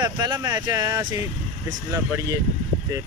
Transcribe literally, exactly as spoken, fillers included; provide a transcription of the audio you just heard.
पहला मैच आया असीं बिस्मिल्लाह पढ़िए ते।